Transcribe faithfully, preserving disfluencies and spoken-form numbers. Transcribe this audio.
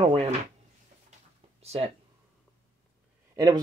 Ram set. And it was